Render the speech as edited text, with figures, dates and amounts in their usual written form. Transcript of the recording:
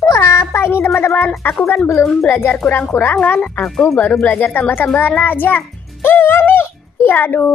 Wah, apa ini teman-teman? Aku kan belum belajar kurang-kurangan. Aku baru belajar tambah-tambahan aja. Iya nih. Ya aduh.